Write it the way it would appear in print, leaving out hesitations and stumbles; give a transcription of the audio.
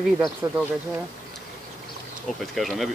Vidaca događaja? Opet kažem,